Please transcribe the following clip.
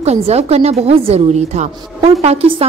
Conserve करना बहुत ज़रूरी था और पाकिस्तान।